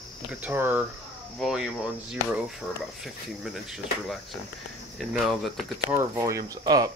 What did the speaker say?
Guitar volume on 0 for about 15 minutes, just relaxing. And now that the guitar volume's up,